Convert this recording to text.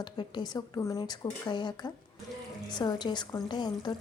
పెట్టేసి ఒక 2 minutes cook అయ్యాక సర్వ్ చేసుకుంటే ఎంతో.